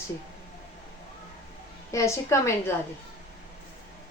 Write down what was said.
ही अशी कमेंट झाली.